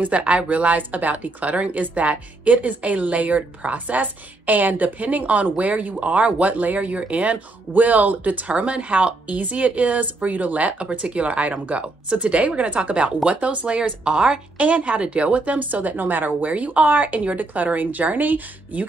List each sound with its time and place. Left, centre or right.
0.0 s a woman's voice: right
14.6 s a woman's voice: right